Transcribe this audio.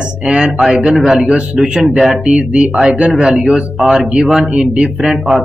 An eigenvalue solution, that is the eigenvalues are given in different.